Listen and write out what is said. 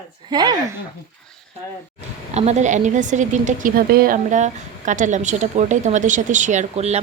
হ্যাঁ, আমাদের অ্যানিভার্সারির দিনটা কিভাবে আমরা কাটালাম সেটা পুরোটাই তোমাদের সাথে শেয়ার করলাম।